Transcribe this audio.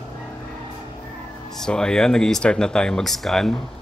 So ayan, nag-i-start na tayo mag-scan.